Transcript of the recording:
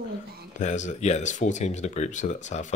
There's four teams in a group, so that's our